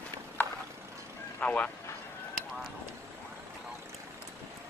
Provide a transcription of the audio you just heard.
Đâu ạ?